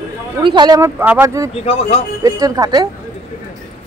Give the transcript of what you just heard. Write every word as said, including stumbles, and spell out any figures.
পুরি খাইলে আমার আবার যদি পেটের ঘাটে।